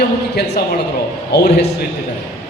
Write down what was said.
ಸಮಾಜಮುಖಿ ಕೆಲಸ ಮಾಡಿದ್ರು ಅವ್ರ ಹೆಸರು ಇಟ್ಟಿದ್ದಾರೆ.